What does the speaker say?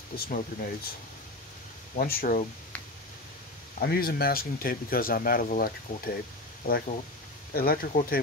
The smoke grenades. One strobe. I'm using masking tape because I'm out of electrical tape. Electrical tape.